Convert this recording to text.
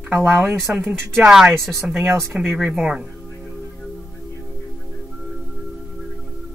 Allowing something to die so something else can be reborn.